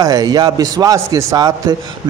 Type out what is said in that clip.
है। यह विश्वास के साथ।